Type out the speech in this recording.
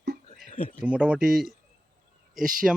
তো মোটামুটি এসছি।